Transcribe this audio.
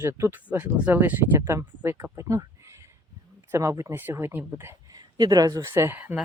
Тут залишить, а там викопати. Ну, це, мабуть, не сьогодні буде. Відразу все на.